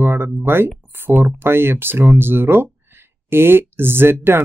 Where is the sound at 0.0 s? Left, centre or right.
Right.